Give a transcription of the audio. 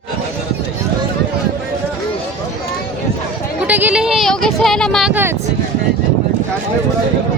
कुठे गेले हे? योगेश राहिला मागच.